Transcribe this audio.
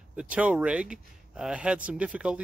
The tow rig. Had some difficulty.